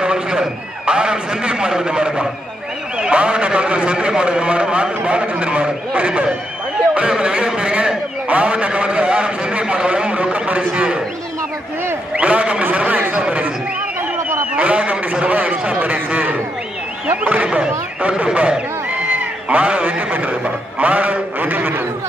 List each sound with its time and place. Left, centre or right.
0.0 s a man's voice: centre
12.2 s speech: right
14.5 s speech: right